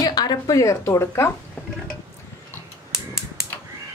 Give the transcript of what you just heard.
അരപ്പ് ചേർത്ത് കൊടുക്കാം.